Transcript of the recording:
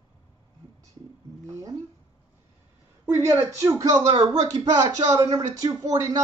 Miami. We've got a two-color rookie patch auto number to 249.